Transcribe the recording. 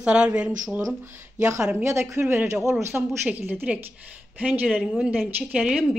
Zarar vermiş olurum, yakarım. Ya da kür verecek olursam bu şekilde direkt pencerenin önünden çekerim.